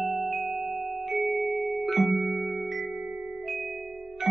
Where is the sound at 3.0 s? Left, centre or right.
Centre.